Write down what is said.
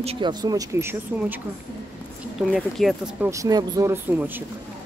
А в сумочке еще сумочка. Что у меня какие-то сплошные обзоры сумочек.